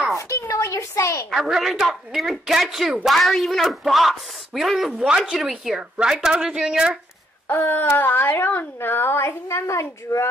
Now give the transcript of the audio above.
I don't know what you're saying. I really don't even get you. Why are you even our boss? We don't even want you to be here, right, Bowser Jr.? I don't know. I think I'm on drugs.